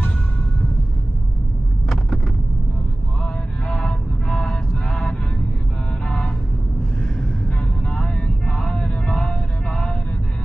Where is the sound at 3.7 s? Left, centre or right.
Centre.